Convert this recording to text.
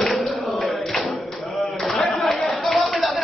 Hết chưa? Bây giờ.